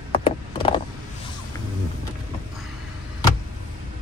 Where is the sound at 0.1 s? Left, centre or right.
Centre.